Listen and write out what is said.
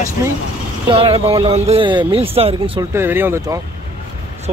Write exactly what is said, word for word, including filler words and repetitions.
லட்சுமி நாராயண பவனில் வந்து மீல்ஸ் தான் இருக்குன்னு சொல்லிட்டு வெளியே வந்துட்டோம். ஸோ.